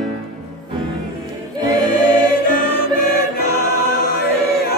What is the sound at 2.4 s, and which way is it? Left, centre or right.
Music, left.